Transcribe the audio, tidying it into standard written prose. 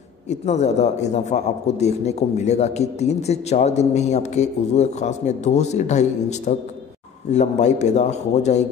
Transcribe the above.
इतना ज़्यादा इजाफा आपको देखने को मिलेगा कि 3 से 4 दिन में ही आपके उज़्व ख़ास में 2 से 2.5 इंच तक लंबाई पैदा हो जाएगी।